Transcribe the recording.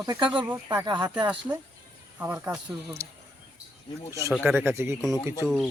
অপেক্ষা করব, টাকা হাতে আসলে আবার কাজ শুরু করব। সরকারের কাছে কি কোনো কিছু?